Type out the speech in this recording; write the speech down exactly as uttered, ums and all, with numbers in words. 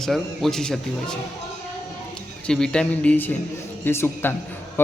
અસર ઓછી થતી હોય છે. પછી વિટામિન ડી છે જે સુપ્તાંત.